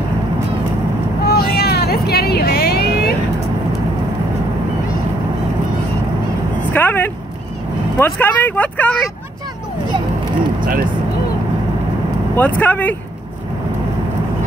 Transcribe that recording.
Oh yeah, they're scared of you, babe. It's coming. What's coming? What's coming? 잘했어. What's coming?